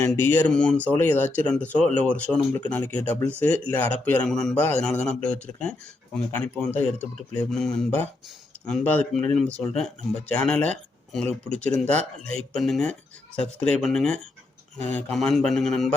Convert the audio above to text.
TR 3 ஷோவில் ஏதாச்சும் 2 show இல்லை ஒரு ஷோ நம்மளுக்கு நாளைக்கு டபுள்ஸு இல்லை அடப்பு இறங்கணும் நண்பா. அதனால தான் நான் அப்படியே வச்சுருக்கேன். உங்கள் கணிப்பு வந்தால் எடுத்துப்பட்டு ப்ளே பண்ணுங்க நண்பா. நண்பா, அதுக்கு முன்னாடி நம்ம சொல்கிறேன், நம்ம சேனலை உங்களுக்கு பிடிச்சிருந்தா லைக் பண்ணுங்கள், சப்ஸ்கிரைப் பண்ணுங்கள், கமெண்ட் பண்ணுங்கள் நண்பா.